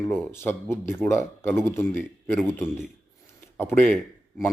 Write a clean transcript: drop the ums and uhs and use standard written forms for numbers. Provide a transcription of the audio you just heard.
సద్బుద్ధి కూడా కలుగుతుంది, పెరుగుతుంది. అప్పుడే.